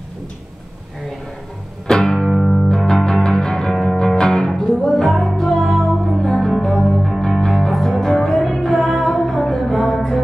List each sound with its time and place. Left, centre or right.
1.9 s music: centre
2.2 s music: centre
2.9 s music: centre
6.1 s music: centre
7.2 s music: centre
7.5 s music: centre